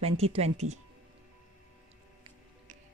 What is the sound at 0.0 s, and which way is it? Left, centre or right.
Speech, centre.